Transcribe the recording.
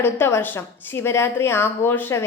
അടുത്ത വർഷം ശിവരാത്രി ആഘോഷ.